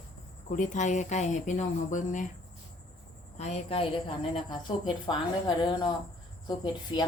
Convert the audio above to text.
คุริไทยใกล้ๆให้พี่น้องเขาเบิ่งเนี่ย ไทยใกล้ๆเลยค่ะนั่นนะคะซุปเห็ดฟางเลยค่ะเด้อเนาะซุปเห็ดเฟียง